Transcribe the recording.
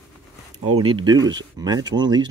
All we need to do is match one of these